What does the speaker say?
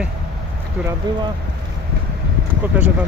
Która była. Pokażę Wam.